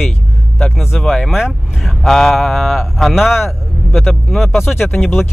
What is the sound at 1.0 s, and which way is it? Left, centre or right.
Speech, centre.